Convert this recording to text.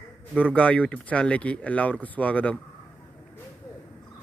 Durga YouTube ചാനലിലേക്ക് എല്ലാവർക്കും സ്വാഗതം.